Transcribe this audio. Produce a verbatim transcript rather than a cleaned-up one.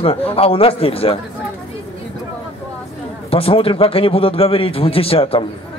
А у нас нельзя. Посмотрим, как они будут говорить в десятом.